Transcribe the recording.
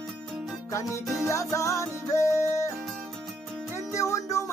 Kan biyya isaanii fee inni hundumaa.